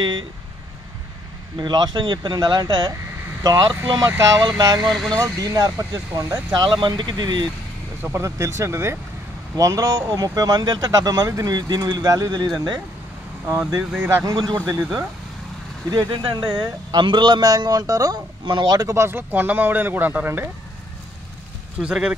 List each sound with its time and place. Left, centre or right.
1.6 s speech: right
3.4 s speech: right
4.8 s speech: centre
5.2 s speech: right
6.5 s speech: right
8.1 s speech: right
9.6 s speech: right
13.5 s speech: right
14.2 s a man's voice: right
15.9 s a man's voice: right
18.9 s speech: right
21.7 s speech: centre